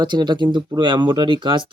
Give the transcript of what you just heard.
পাচ্ছেন এটা কিন্তু পুরো এমব্রয়ডারি কাজ।